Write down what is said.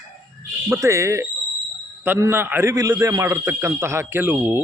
ಮತ್ತು ತನ್ನ ಅರಿವಿಲ್ಲದೆ ಮಾಡಿರ್ತಕ್ಕಂತಹ ಕೆಲವು.